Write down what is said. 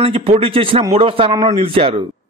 నుంచి పోటీ చేసిన మూడవ స్థానంలో నిలిచారు.